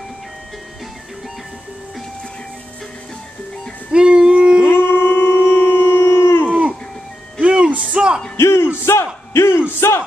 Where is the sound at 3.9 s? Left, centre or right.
Centre.